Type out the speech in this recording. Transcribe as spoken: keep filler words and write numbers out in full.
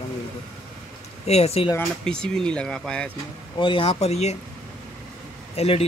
हूँ बिल्कुल। ये ऐसे ही लगाना, P C B नहीं लगा पाया इसमें। और यहाँ पर ये L E D.